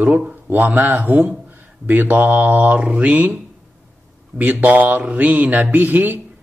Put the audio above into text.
Buyurur: "Və mə hum bidarrin bihi.